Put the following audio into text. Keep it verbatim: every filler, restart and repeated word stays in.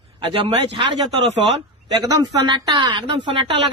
आ जब मैच हार जाता रसन तो एकदम सन्नाटा, एकदम सन्नाटा लगा।